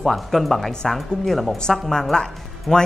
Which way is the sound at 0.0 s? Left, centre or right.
Centre.